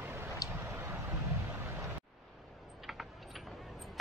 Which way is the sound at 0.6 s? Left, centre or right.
Right.